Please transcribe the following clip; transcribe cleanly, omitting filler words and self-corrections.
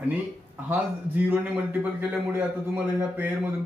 आणि हा झिरोने मल्टिपल केल्यामुळे आता तुम्हाला ह्या पेअर मधून.